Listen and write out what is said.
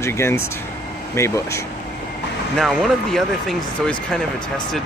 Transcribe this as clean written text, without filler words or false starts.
Against Maybush. Now, one of the other things that's always kind of attested